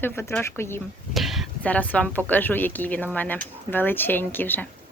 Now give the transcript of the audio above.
Потрошку їм. Зараз вам покажу, який він у мене величенький вже.